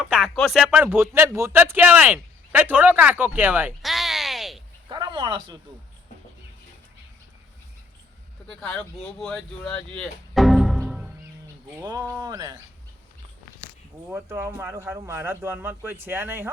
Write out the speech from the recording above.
કાકો છે પણ ભૂતને જ ભૂત જ કહેવાય ને. કઈ થોડો કાકો કહેવાય. ખરો માણસ છું તું. તો કઈ ખારો ભૂવો ભૂવો હોય જોડા જોઈએ. ભૂવો ને ભૂવો તો આવ મારું હારું મારા ધ્યાનમાં કોઈ છે નહીં હો.